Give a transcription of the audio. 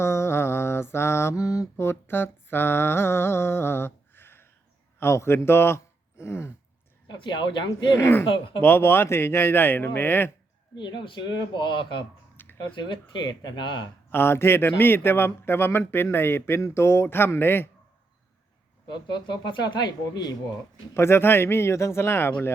สัมพุทธัสสะ เอาขึ้นต่อ จักสิเอาหยังติ บ่ ที่ใหญ่ได้น่ะแหม มีหนังสือบ่ครับ หนังสือเทศน์น่ะนะ เทศน์น่ะมี แต่ว่ามันเป็นโตธรรมเด้ ตัวภาษาไทยบ่มีบ่ ภาษาไทยมีอยู่ทางศาลาพุ้นแหล้